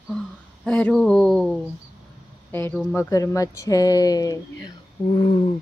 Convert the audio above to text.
Arrow arrow मगरमच्छ है।